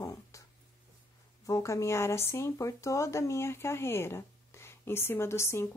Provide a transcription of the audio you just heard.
Ponto. Vou caminhar assim por toda a minha carreira. Em cima dos 5